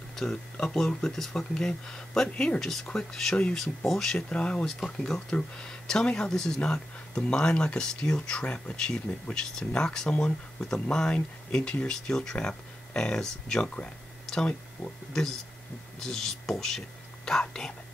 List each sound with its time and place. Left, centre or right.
0.1 s speech: centre
4.3 s speech: left
4.6 s speech: centre
14.2 s a sound: centre
16.0 s speech: centre